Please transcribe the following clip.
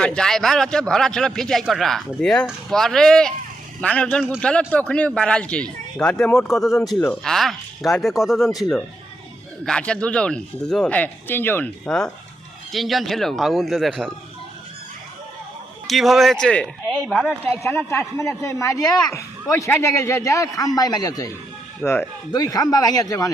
Driver হচ্ছে ভরা ছিল ফিচাই কষা। দিয়ে? পরে মানুষজন গুছালো, তখনই বাড়ালছে। গাড়িতে মোট কতজন ছিল? হ্যাঁ? গাড়িতে কতজন ছিল? গাছে দুজন। দুজন? তিনজন। হ্যাঁ। তিনজন ছিল। আঙুল দিয়ে দেখান কিভাবে হয়েছে। এইভাবে এখানে চাষ মেরেছে, মারিয়া ওই সাইডে গেছে, যা খাম্বাই মেরেছে। তাই। দুই খাম্বা ভেঙেছে ওখানে।